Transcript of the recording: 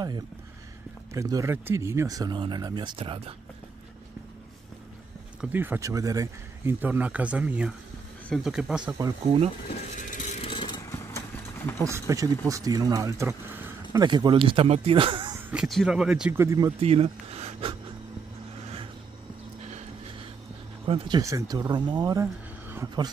E prendo il rettilineo e sono nella mia strada. Così vi faccio vedere intorno a casa mia. Sento che passa qualcuno, un po' specie di postino, un altro. Non è che quello di stamattina che girava alle 5 di mattina. Qua invece sento un rumore, forse.